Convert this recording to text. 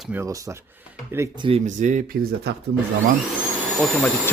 Atmıyor dostlar. Elektriğimizi prize taktığımız zaman otomatik.